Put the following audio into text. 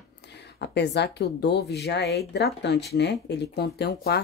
Apesar que o Dove já é hidratante, né? Ele contém um quarto.